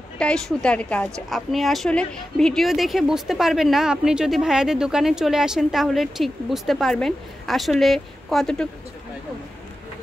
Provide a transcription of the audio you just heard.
টাই সুতার কাজ। আপনি আসলে ভিডিও দেখে বুঝতে পারবেন না, আপনি যদি ভাইয়াদের দোকানে চলে আসেন তাহলে ঠিক বুঝতে পারবেন আসলে কতটুকু।